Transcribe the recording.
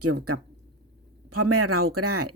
กี่ยวกับ พ่อแม่เราก็ได้